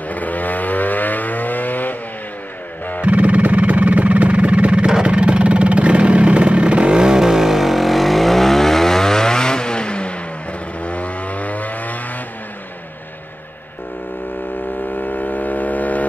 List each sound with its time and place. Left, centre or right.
0.1 s vehicle: left
3.0 s music: right
5.0 s vehicle: right; by 12.0 s left
15.0 s a sound: left